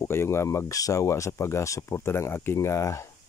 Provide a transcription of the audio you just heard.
Po kayong magsawa sa pag-suporta ng aking